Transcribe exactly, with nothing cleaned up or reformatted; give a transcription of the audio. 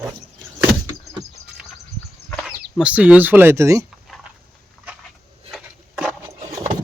మస్తు యూజ్ఫుల్ అవుతుంది.